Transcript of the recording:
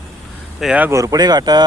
तर ह्या घोरपडे घाटा.